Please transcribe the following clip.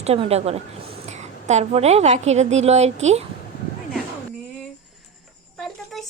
দুষ্টামিটা করে। তারপরে রাখিটা দিল আর কি।